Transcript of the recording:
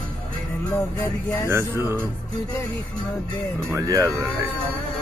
Με λογαριάζω κι ούτε ρίχνονται. Μαλλιάδα, λέει.